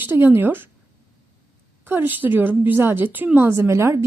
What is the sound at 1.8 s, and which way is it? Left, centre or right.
A woman's voice, right.